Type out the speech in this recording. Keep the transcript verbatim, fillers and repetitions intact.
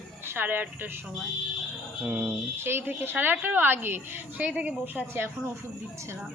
সাড়ে আটটার সময়। হুম। সেই থেকে, সাড়ে আটটারও আগে, সেই থেকে বসে আছি, এখনো ওষুধ দিচ্ছে না।